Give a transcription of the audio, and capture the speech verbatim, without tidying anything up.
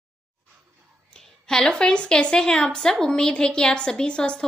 Hello friends, कैसे हैं आप सब? उम्मीद है कि आप सभी स्वस्थ।